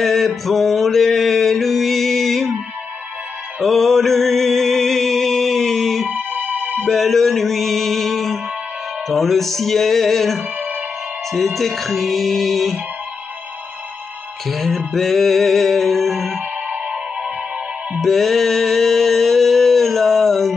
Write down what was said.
Répondez-lui, oh nuit, belle nuit, dans le ciel c'est écrit, quelle belle, belle.